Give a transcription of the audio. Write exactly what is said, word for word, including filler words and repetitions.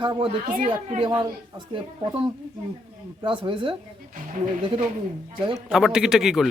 দেখার পর দেখতেছি এক কোটি আমার আজকে প্রথম প্রাইজ হয়েছে। দেখে তো যাই হোক। আবার টিকিটটা কি করলেন?